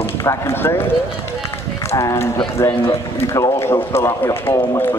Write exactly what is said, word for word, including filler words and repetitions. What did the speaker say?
Pak'nSave, and then you can also fill up your forms for